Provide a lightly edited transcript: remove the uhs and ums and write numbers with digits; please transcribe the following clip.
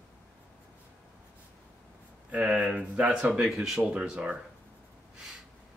And that's how big his shoulders are.